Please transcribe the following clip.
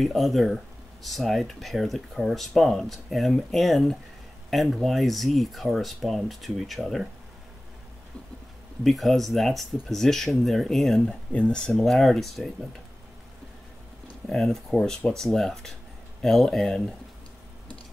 Other side pair that corresponds. MN and YZ correspond to each other because that's the position they're in in the similarity statement. And of course, what's left? LN.